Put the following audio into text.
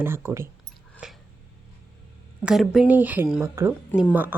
ಕೊಡಿ. ಗರ್ಭಿಣಿ ಹೆಣ್ಮಕ್ಳು ನಿಮ್ಮ.